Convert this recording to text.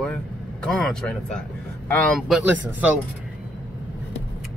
Boy, gone train of thought. But listen, so.